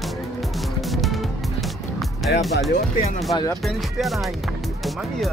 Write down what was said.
É, valeu a pena esperar, hein? Ficou maneiro.